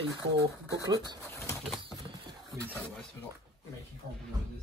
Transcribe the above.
A4 booklet. Just move that way so we're not making horrible noises.